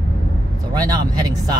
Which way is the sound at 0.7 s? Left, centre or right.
Centre.